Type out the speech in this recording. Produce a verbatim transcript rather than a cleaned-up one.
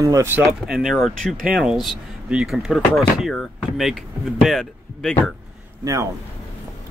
Lifts up, and there are two panels that you can put across here to make the bed bigger. Now,